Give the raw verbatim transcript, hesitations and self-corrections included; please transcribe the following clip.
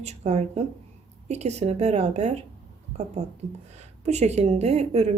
Çıkardım. İkisini beraber kapattım. Bu şekilde örüm.